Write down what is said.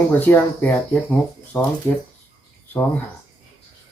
ผมก็เสี่ยง8762725